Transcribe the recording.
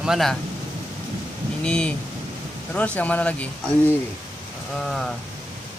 Mana? Ini. Terus yang mana lagi? Ini.